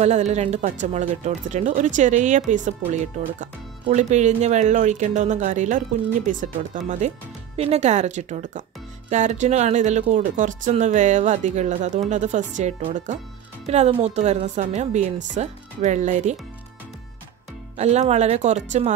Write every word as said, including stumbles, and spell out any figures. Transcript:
അതുപോലെ അതിൽ രണ്ട് പച്ചമുളക് ഇട്ട് കൊടുത്തിട്ടുണ്ട്. ഒരു ചെറിയ പീസ് പുളി ഇട്ട് കൊടുക്കാം. പുളി പിഴിഞ്ഞ് വെള്ളം ഒഴിക്കേണ്ടതൊന്നും കാര്യമില്ല, ഒരു കുഞ്ഞ് പീസ് ഇട്ട് കൊടുത്താൽ മതി. പിന്നെ ക്യാരറ്റ് ഇട്ട് കൊടുക്കാം. ക്യാരറ്റിനാണ് ഇതിൽ കൂടുതൽ കുറച്ചൊന്ന് വേവ് അധികം ഉള്ളത്, അതുകൊണ്ട് അത് ഫസ്റ്റ് ഇട്ട് കൊടുക്കാം. പിന്നെ അത് മൂത്ത് വരുന്ന സമയം ബീൻസ്, വെള്ളരി എല്ലാം വളരെ കുറച്ച്.